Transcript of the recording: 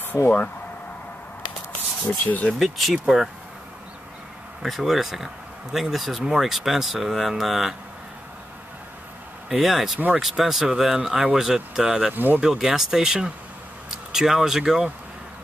4, which is a bit cheaper. Actually, wait a second. I think this is more expensive than... yeah, it's more expensive than I was at that Mobil gas station 2 hours ago.